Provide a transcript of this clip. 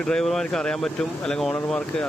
ഡ്രൈവർമാർക്ക് അറിയാൻ പറ്റും, അല്ലെങ്കിൽ ഓണർമാർക്ക്.